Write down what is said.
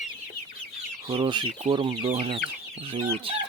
Хороший корм, догляд, живуть.